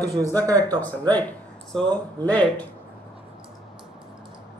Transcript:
To choose the correct option, right? So let